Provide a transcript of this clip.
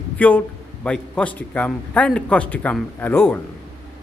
Cured by Causticum and Causticum alone.